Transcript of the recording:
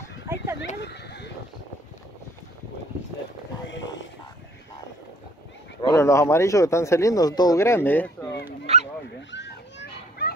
Ahí está, mira. Bueno, los amarillos que están saliendo son todos grandes, ¿eh?